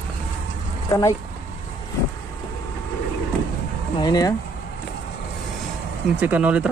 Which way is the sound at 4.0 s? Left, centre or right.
Centre.